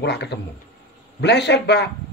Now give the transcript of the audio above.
Ora ketemu. Bleset, Mbah.